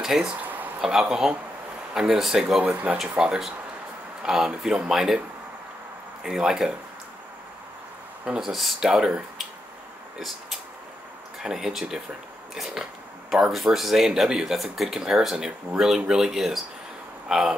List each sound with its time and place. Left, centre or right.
0.0 s speech: centre
0.4 s a sound: right
0.7 s speech: centre
2.7 s speech: centre
3.0 s speech: centre
6.2 s speech: centre
8.3 s speech: centre
10.1 s a sound: centre
11.4 s speech: centre
13.3 s speech: centre